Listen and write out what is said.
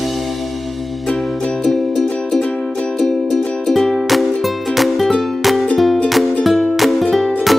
(no speech)